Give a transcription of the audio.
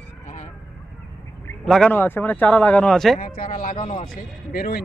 হ্যাঁ। লাগানো আছে, মানে চারা লাগানো আছে। হ্যাঁ, চারা লাগানো আছে, বেরোয়নি।